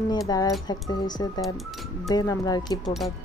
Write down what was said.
নিয়ে দাঁড়ায় থাকতে হয়েছে। দেন আমরা আর কি প্রোডাক্ট।